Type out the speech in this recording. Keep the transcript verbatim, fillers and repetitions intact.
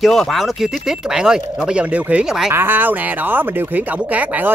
Chưa? Wow, nó kêu tít tít các bạn ơi. Rồi bây giờ mình điều khiển nha bạn. Wow nè, đó mình điều khiển cầu múc cát bạn ơi.